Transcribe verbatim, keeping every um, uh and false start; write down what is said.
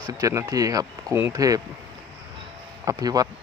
สิบเจ็ดนาทีครับ กรุงเทพ อภิวัตร